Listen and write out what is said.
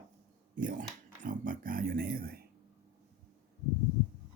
เดี๋ยวเอาปากกาอยู่ไหนเอ่ย